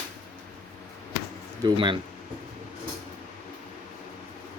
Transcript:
ดูมัน